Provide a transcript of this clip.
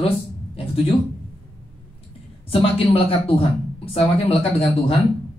Terus yang ketujuh, semakin melekat Tuhan, semakin melekat dengan Tuhan.